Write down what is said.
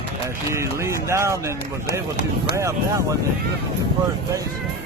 As he leaned down and was able to grab that one and flip it to first base.